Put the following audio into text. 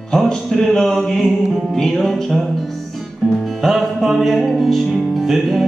Choć trylogii minął czas, a w pamięci wywiad.